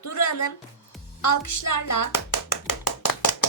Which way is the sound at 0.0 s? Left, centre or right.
Left.